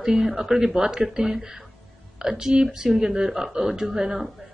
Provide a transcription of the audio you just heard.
हैं, अकड़ के बात करते हैं, अजीब सी उनके अंदर जो है ना।